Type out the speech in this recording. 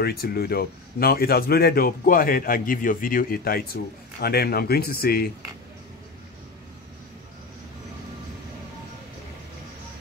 To load up. Now it has loaded up. Go ahead and give your video a title, and then I'm going to say